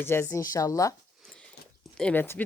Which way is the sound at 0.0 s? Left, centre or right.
Left.